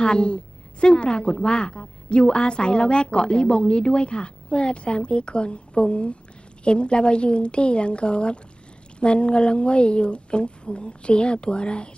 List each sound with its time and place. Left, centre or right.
0.0 s a woman's voice: left